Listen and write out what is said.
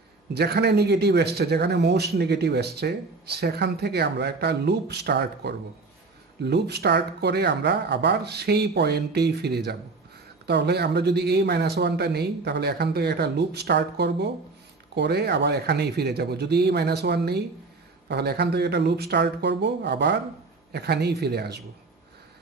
যেখানে নেগেটিভ এসছে, যেখানে মোস্ট নেগেটিভ এসছে, সেখান থেকে আমরা একটা লুপ স্টার্ট করব। লুপ স্টার্ট করে আমরা আবার সেই পয়েন্টেই ফিরে যাব। তাহলে আমরা যদি এই -1টা নেই, তাহলে এখান থেকে একটা লুপ স্টার্ট করব, করে আবার এখানেই ফিরে যাব। যদি এই -1 নেই, তাহলে এখান থেকে একটা লুপ স্টার্ট করব, আবার এখানেই ফিরে আসব।